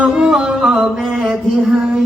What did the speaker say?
แม่ที่ให้